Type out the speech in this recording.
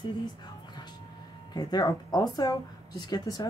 See these? Oh my gosh. Okay, they're also, just get this out.